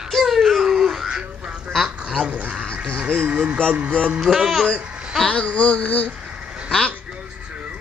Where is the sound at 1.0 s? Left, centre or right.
Right.